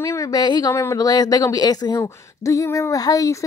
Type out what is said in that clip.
Memory back, he gonna remember the last. They gonna be asking him, do you remember how you feel?